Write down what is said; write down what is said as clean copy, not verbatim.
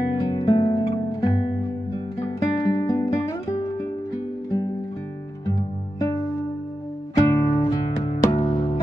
(no speech)